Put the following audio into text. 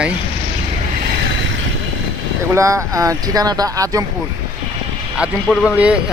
এগুলা ঠিকানাটা আজমপুর, আজমপুর বলে।